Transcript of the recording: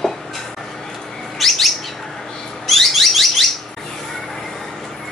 (no speech)